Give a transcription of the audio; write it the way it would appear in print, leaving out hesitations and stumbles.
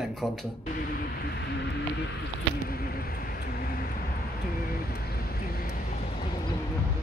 Werden konnte.